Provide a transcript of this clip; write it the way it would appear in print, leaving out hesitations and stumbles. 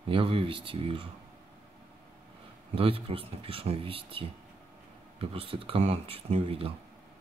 Я вывести вижу. Давайте просто напишем «ввести». Я просто эту команду что-то не увидел.